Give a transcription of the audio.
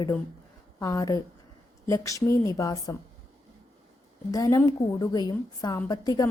6. ലക്ഷ്മി നിവാസം. ധനം കൂടുകയും സാമ്പത്തിക.